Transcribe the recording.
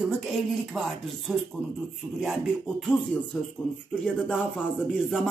Yıllık evlilik vardır, söz konusudur. Yani bir 30 yıl söz konusudur ya da daha fazla bir zaman.